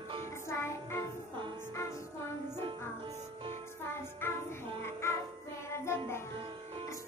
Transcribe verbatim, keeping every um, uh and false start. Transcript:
As sly as a fox, as strong as an ox, as fast as a hare, as brave as a bear. As